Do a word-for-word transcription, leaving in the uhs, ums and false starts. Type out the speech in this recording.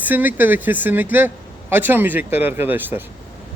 Kesinlikle ve kesinlikle açamayacaklar arkadaşlar.